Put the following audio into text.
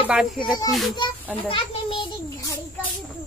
बाद फिर रखूंगी अंदर।